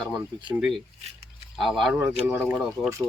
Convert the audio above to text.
అనిపించింది. ఆ వార్డు కూడా గెలవడం కూడా ఒక ఓటు.